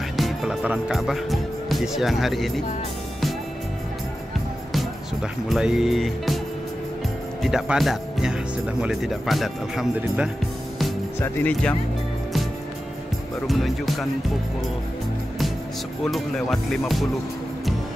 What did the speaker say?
Di pelataran Ka'bah di siang hari ini sudah mulai tidak padat ya, sudah mulai tidak padat, alhamdulillah. Saat ini jam baru menunjukkan pukul 10 lewat 50.